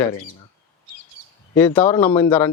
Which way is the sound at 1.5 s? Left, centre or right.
Centre.